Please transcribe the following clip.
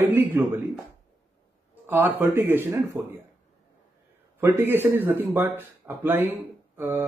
Widely globally are fertigation and foliar. Fertigation is nothing but applying